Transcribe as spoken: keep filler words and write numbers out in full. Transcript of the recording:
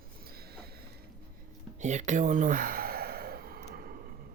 Яке воно.